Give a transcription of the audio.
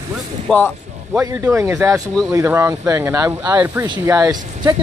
Well, what you're doing is absolutely the wrong thing, and I appreciate you guys. Take